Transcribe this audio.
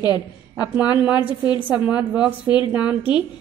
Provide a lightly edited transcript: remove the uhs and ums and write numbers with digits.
अपमान मर्ज फील्ड संवाद box field नाम की।